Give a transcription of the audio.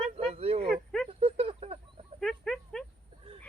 Sabi mo.